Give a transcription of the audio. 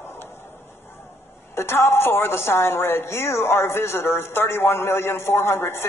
The top floor, the sign read, "You are visitor 31,450.